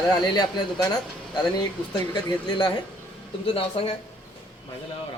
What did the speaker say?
दादा आलेले आपल्या दुकानात. दादांनी एक पुस्तक विकत घेतलेलं आहे. तुमचं नाव सांगा. माझं नाव.